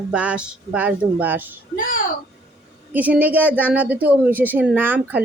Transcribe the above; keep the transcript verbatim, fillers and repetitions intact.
বাস বাস দুম বাস। কিসের নিগে জান্নাত অপু বিশ্বাসের নাম খালি।